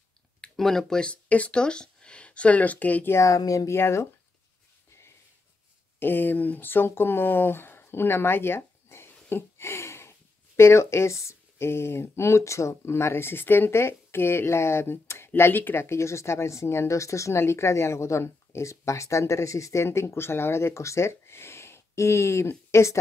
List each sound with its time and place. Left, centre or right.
0.6 s speech: centre
1.1 s speech: left
3.2 s speech: left
3.8 s speech: left
5.9 s speech: left
15.5 s speech: left
15.8 s speech: left